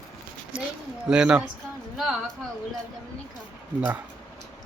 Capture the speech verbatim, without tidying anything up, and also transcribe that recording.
દહીં નહીં. લેના. છાશ ખાવાનું. લો, આ ખાઓ, ગુલાબજામુન નહીં ખાવ? ના.